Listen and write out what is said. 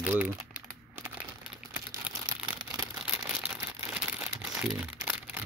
Blue. Let's see.